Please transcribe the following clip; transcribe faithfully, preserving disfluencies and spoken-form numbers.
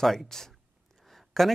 Sites.